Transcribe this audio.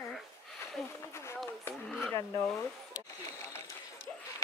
But he needs a nose. You need a nose.